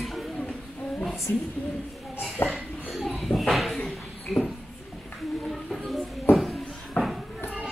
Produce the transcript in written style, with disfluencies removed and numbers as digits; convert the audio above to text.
Merci.